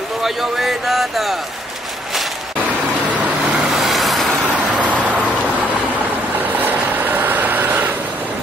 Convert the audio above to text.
No va a llover nada.